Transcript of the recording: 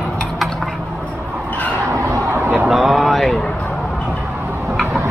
เรียบร้อย